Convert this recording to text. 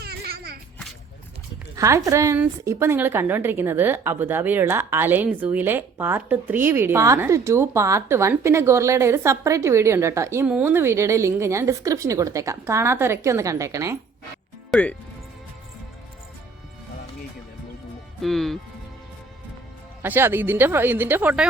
Hi friends, ഇപ്പൊ നിങ്ങൾ കണ്ടുകൊണ്ടിരിക്കുന്നത് അബുദാബിയിലുള്ള align സൂയിലെ part 3 video. Part 2, part 1, പിന്നെ ഗൊറില്ലയുടെ ഒരു സെപ്പറേറ്റ് വീഡിയോ ഉണ്ട് കേട്ടോ. ഈ മൂന്ന് വീഡിയോയുടെ ലിങ്ക് ഞാൻ ഡിസ്ക്രിപ്ഷനിൽ കൊടുത്തേക്കാം. കാണാത്തവരൊക്കെ ഒന്ന് കണ്ടേക്കണേ. പക്ഷെ അത് ഇതിന്റെ ഫോട്ടോ.